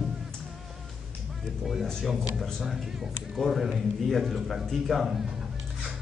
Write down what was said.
De población con personas que corren hoy en día, que lo practican.